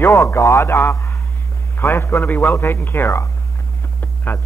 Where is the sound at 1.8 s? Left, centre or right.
Left.